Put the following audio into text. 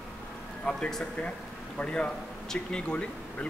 आप देख सकते हैं बढ़िया चिकनी गोली।